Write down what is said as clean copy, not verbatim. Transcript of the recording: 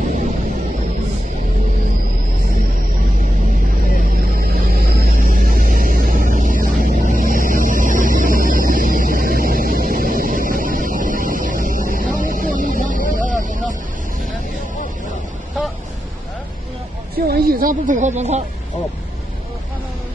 请问异常不配合专款。哦。